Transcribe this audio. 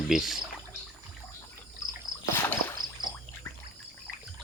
Bis.